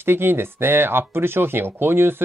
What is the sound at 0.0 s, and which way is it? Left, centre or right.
Speech, right.